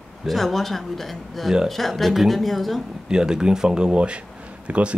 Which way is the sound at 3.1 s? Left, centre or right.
Centre.